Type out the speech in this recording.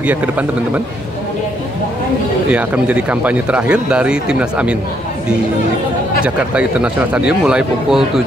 Ya, ke depan teman-teman. Ya, akan menjadi kampanye terakhir dari Timnas Amin di Jakarta International Stadium mulai pukul